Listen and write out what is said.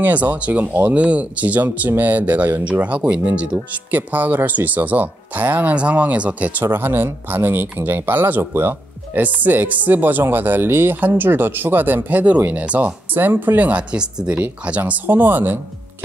통해서 지금 어느 지점쯤에 내가 연주를 하고 있는지도 쉽게 파악을 할 수 있어서 다양한 상황에서 대처를 하는 반응이 굉장히 빨라졌고요. SX 버전과 달리 한 줄 더 추가된 패드로 인해서 샘플링 아티스트들이 가장 선호하는